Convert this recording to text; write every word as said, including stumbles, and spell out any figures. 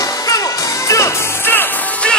Come on, jump, jump, jump.